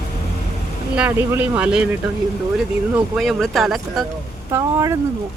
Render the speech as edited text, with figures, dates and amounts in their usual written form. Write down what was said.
നല്ല അടിപൊളി മലയാണ് കേട്ടോ. എന്തോ ഒരു ഇത് നോക്കുമ്പോൾ നമ്മൾ തല താഴെന്ന് നോക്കണം.